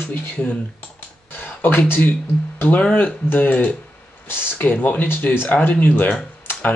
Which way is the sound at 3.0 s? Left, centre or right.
Left.